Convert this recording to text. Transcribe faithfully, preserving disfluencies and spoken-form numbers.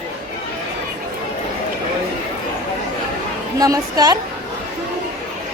नमस्कार.